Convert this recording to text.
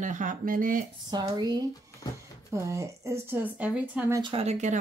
A hot minute, sorry, but it's just every time I try to get